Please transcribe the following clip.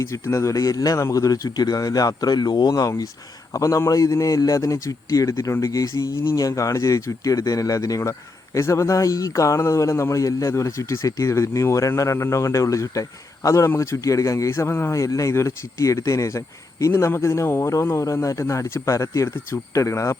ചുറ്റുന്നത് പോലെ എല്ലാം നമുക്കിതുപോലെ ചുറ്റിയെടുക്കാം. എല്ലാം അത്ര ലോങ് ആവും ഗൈസ്. അപ്പം നമ്മൾ ഇതിനെ എല്ലാത്തിനെയും ചുറ്റിയെടുത്തിട്ടുണ്ട് ഗൈസ്. ഇനി ഞാൻ കാണിച്ചത് ചുറ്റിയെടുത്തതിന് എല്ലാത്തിനെയും കൂടെ ഗൈസ്. അപ്പം ഈ കാണുന്നത് പോലെ നമ്മൾ എല്ലാം ഇതുപോലെ ചുറ്റി സെറ്റ് ചെയ്തെടുത്തിട്ട് ഇനി ഒരെണ്ണം രണ്ടെണ്ണം കൊണ്ടേ ഉള്ളൂ ചുറ്റായി, അതുപോലെ നമുക്ക് ചുറ്റിയെടുക്കാം ഗൈസ്. അപ്പം നമ്മൾ എല്ലാം ഇതുപോലെ ചുറ്റിയെടുത്തതിന് ശേഷം ഇനി നമുക്കിതിനെ ഓരോന്നോരോന്നായിട്ടൊന്ന് അടിച്ച് പരത്തിയെടുത്ത് ചുട്ടെടുക്കണം. ആ.